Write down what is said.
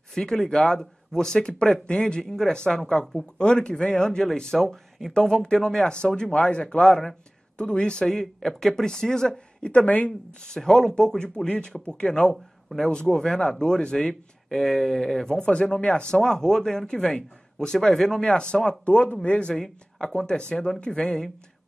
Fica ligado. Você que pretende ingressar no cargo público, ano que vem é ano de eleição, então vamos ter nomeação demais, é claro, né? Tudo isso aí é porque precisa e também rola um pouco de política, por que não? Né? Os governadores aí vão fazer nomeação a roda em ano que vem. Você vai ver nomeação a todo mês aí acontecendo ano que vem aí.